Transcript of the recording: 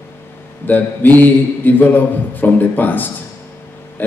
That we develop from the past.